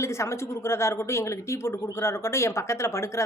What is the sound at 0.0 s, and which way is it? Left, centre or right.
Speech, left.